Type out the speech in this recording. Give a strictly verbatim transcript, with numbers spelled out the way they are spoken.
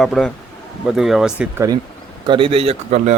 આપણે બધું વ્યવસ્થિત કરીને કરી દઈએ.